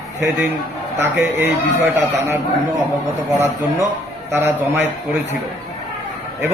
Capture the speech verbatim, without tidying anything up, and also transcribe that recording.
সেদিন তাকে এই বিষয়টা জানার জন্য, অবগত করার জন্য তারা জমায়েত করেছিল।